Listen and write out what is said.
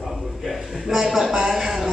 My papa ค่ะ.